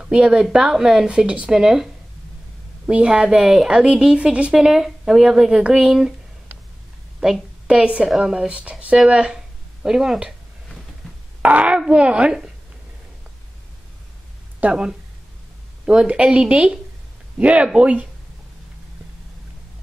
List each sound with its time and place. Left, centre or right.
0.0 s a woman's voice: centre
2.9 s a woman's voice: centre
7.2 s a woman's voice: centre
11.4 s a woman's voice: centre
14.6 s a woman's voice: centre